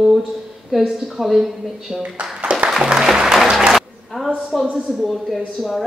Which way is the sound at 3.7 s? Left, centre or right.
Centre.